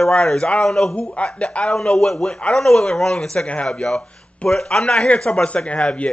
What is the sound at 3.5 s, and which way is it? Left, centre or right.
A man's voice, left.